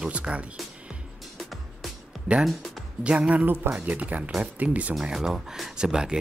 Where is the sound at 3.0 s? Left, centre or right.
Right.